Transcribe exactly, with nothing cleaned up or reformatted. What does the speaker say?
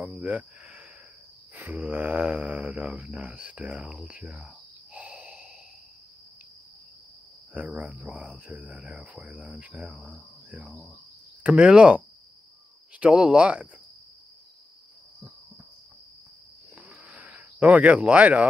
The flood of nostalgia that runs wild through that halfway lounge now, huh? You know. Camilo, still alive. Someone gets light off.